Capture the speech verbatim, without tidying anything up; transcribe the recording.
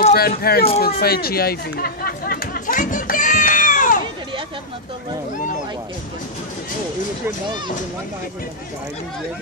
Grandparents will fight G I V. Take it down!